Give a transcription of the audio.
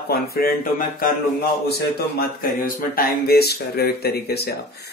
Confident हो मैं कर लूंगा, उसे तो मत करिए, उसमें टाइम वेस्ट कर रहे हो एक तरीके से आप।